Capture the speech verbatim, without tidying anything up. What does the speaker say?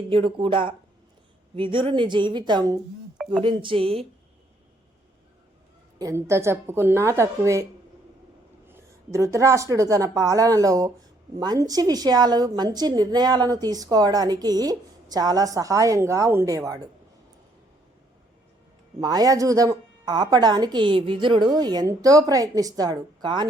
కూడా. విదురుని జీవితం గురించి ఎంత చెప్పుకున్నా తక్కువే. ధృతరాష్ట్రుడు తన పాలనలో మంచి విషయాలు, మంచి నిర్ణయాలను తీసుకోవడానికి చాలా సహాయంగా ఉండేవాడు. మాయాజూదం ఆపడానికి విదురుడు ఎంతో ప్రయత్నిస్తాడు, కానీ.